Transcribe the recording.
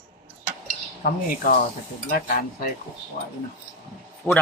กำนี้ก็จะเป๋นรายก๋านใส่ข้าวคั่วอี้เนาะ